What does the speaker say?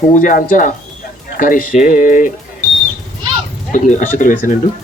పూజాంచ కరిష్యే. కొన్ని అక్షతలు వేసానండి.